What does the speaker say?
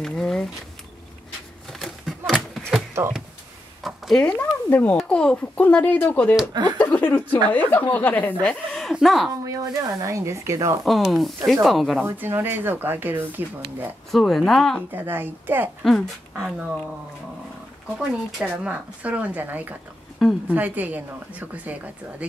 え。まあちょっと。ええな、でもこうこんな冷凍庫で売ってくれるっちゅうのはええかも分からへんで。なあ。業務用ではないんですけど、うん、ええかも分からん。お家の冷蔵庫開ける気分で。そうやな。いただいて、うん。ここに行ったらまあ揃うんじゃないかと。うんうん、最低限の食生活はで